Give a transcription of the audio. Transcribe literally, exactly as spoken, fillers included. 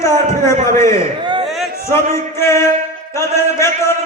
ফিরে পাবে। শ্রমিককে তাদের বেতন।